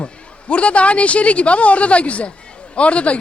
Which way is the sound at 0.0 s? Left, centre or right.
Left.